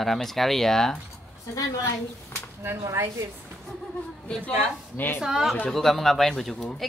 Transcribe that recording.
Ramai sekali ya. Senin mulai. Senin mulai, sis. Ini bojoku, kamu ngapain bojoku?